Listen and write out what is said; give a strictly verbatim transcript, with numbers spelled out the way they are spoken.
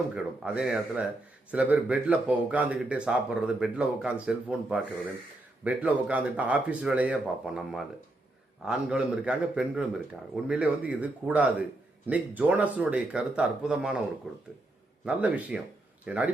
கெடும். அதே நேரத்தில் சில பேர் பெட்டில் இப்போ உட்காந்துக்கிட்டே சாப்பிட்றது, பெட்டில் உட்காந்து செல்ஃபோன் பார்க்குறது, பெட்டில் உட்காந்துட்டு ஆஃபீஸ் வேலையே பார்ப்போம் நம்மால். ஆண்களும் இருக்காங்க, பெண்களும் இருக்காங்க. உண்மையிலே வந்து இது கூடாது. நிக் ஜோனஸனுடைய கருத்து அற்புதமான ஒரு கருத்து, நல்ல விஷயம். இதன்.